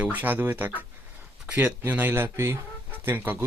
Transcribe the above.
Usiadły, tak w kwietniu najlepiej, w tym kogucie.